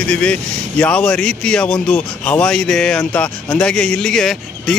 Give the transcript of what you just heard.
ಇದ್ದೀವಿ ಯಾವ ರೀತಿಯ ಒಂದು ಹವಾ ಇದೆ ಅಂತ. ಅಂದಾಗೆ ಇಲ್ಲಿಗೆ ಡಿ.